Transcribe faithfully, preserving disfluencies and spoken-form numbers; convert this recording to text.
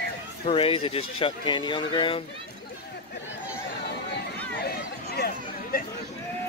Parades, they just chuck candy on the ground.